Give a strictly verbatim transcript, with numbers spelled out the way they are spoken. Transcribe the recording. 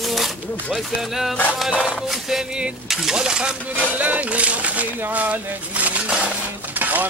Ve selamun alel murselin. Velhamdülillahi Rabbil alemin.